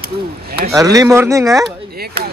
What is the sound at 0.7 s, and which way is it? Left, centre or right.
Speech, centre.